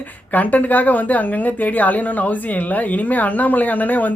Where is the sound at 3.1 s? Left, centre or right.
Left.